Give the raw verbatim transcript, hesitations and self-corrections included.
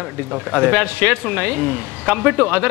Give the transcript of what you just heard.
Different shades ఉన్నాయి compare to other.